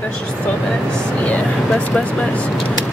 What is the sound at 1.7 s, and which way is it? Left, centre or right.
Speech, centre.